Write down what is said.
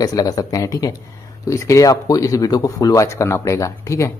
कैसे लगा सकते हैं, ठीक है। तो इसके लिए आपको इस वीडियो को फुल वॉच करना पड़ेगा, ठीक है।